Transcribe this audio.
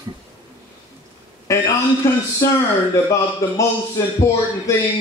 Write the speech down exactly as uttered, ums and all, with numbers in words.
And unconcerned about the most important thing.